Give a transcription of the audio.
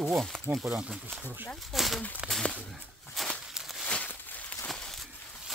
Вон полянка хорошая. Да, пойдем. Пойдем туда.